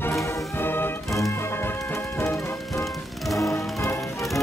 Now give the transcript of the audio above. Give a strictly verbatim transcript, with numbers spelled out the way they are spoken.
(no speech)